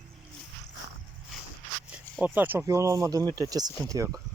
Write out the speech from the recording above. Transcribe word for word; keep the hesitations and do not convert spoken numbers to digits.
Otlar çok yoğun olmadığı müddetçe sıkıntı yok.